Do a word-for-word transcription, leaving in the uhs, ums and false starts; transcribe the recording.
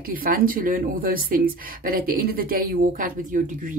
Fun to learn all those things, but at the end of the day, you walk out with your degree.